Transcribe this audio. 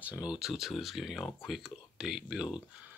So Little Tutu is giving y'all a quick update build.